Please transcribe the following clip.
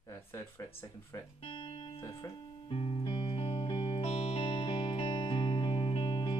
Third fret, second fret, third fret.